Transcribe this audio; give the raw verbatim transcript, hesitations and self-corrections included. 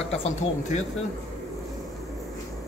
Svarta Fantomteatern.